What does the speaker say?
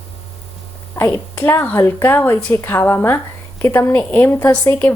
આ એટલા હલકા હોય છે ખાવામાં કે તમને એમ થશે કે.